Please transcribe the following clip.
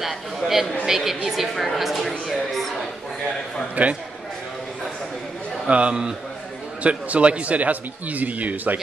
That and make it easy for a customer to use. Okay. So like you said, it has to be easy to use. Like.